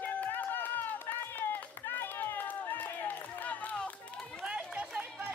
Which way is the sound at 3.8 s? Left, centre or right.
Centre.